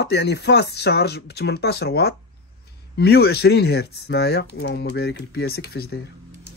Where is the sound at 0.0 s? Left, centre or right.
Left.